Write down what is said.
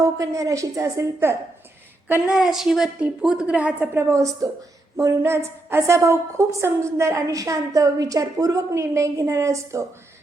कन्या राशीचा असेल तर कन्या राशीवरती बुध ग्रहाचा प्रभाव असतो, म्हणूनच असा भाऊ खूप समजूतदार आणि शांत, विचारपूर्वक निर्णय घेणारा असतो.